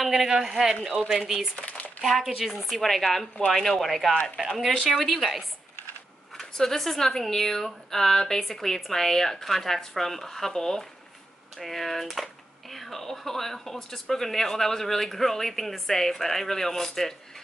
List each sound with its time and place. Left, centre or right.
0.0 s a woman's voice: centre
1.7 s a sound: left
2.0 s a woman's voice: centre
6.3 s speech: centre